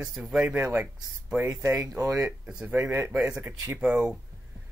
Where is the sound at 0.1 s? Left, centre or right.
Centre.